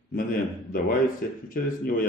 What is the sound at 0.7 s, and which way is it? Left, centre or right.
Speech, left.